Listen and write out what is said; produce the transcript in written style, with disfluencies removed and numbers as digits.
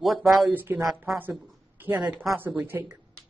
What values can it possibly take?